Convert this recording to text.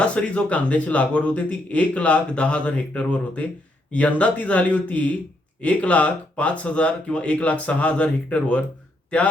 सरासरी जो कांद्याची लागवड होते ती 1,10,000 हेक्टरवर होते. यंदा ती झाली होती 1,05,000 किंवा 1,06,000 हेक्टरवर. त्या.